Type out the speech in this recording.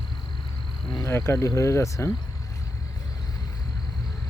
একাডি হয়ে গেছে।